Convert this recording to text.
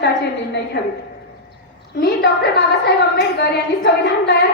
निर्णय घ्यावे. मी डॉक्टर बाबासाहेब आंबेडकर यांनी संविधान तयार.